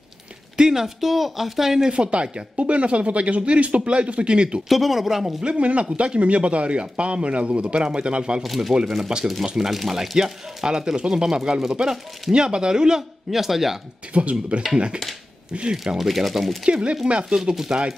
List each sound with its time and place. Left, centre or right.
0.6 s speech: centre
1.9 s speech: right
4.6 s speech: centre
5.4 s speech: right
8.4 s speech: centre
10.1 s speech: centre
13.3 s speech: centre
14.1 s speech: right
15.7 s speech: centre
16.0 s speech: centre
16.8 s speech: right